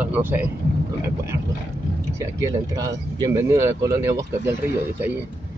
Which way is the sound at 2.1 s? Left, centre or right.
Centre.